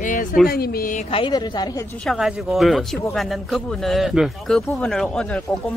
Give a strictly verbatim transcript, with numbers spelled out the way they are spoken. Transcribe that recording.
예, 선생님이 가이드를 잘 해주셔가지고 네. 놓치고 가는 그분을 네. 그 부분을 오늘 꼼꼼.